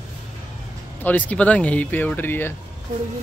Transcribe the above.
और इसकी पतंग यहीं पे उड़ रही है।